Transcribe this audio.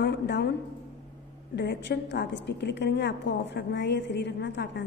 Down direction, तो आप इस पर क्लिक करेंगे। आपको ऑफ रखना है या 3 रखना है तो आप यहाँ।